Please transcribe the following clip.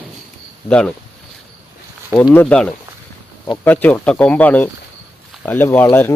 ഇതാണ് ഒന്ന്, ഇതാണ് ഒക്കെ ചുരുട്ടക്കൊമ്പാണ്, നല്ല വളരുന്ന.